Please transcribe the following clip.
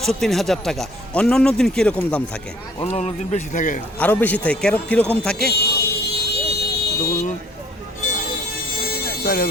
3000 টাকা। অন্য অন্য দিন কীরকম দাম থাকে? অন্য অন্য দিন বেশি থাকে। আরও বেশি থাকে। কীরকম থাকে? 4000।